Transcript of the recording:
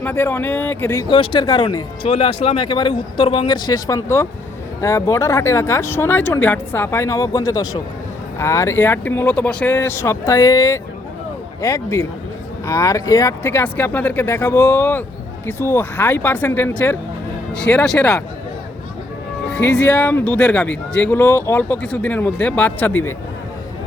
আপনাদের অনেক রিকোয়েস্টের কারণে চলে আসলাম একেবারে উত্তরবঙ্গের শেষ প্রান্ত বর্ডার হাট এলাকা সোনাইচন্ডী হাট, চাঁপাই নবাবগঞ্জে দর্শক। আর এই হাটটি মূলত বসে সপ্তাহে একদিন। আর এ হাট থেকে আজকে আপনাদেরকে দেখাবো কিছু হাই পার্সেন্টেজের সেরা সেরা ফ্রিজিয়ান দুধের গাভী, যেগুলো অল্প কিছু দিনের মধ্যে বাচ্চা দিবে।